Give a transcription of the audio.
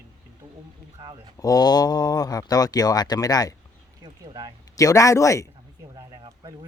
เป็นตู้อุ้มข้าวเลยครับ โอ้ครับ แต่ว่าเกี่ยวอาจจะไม่ได้ เกี่ยวได้ เกี่ยวได้ด้วย จะทำให้เกี่ยวได้เลยครับไม่รู้